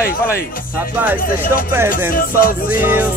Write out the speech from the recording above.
Aí, fala aí. Rapaz, vocês estão perdendo sozinhos.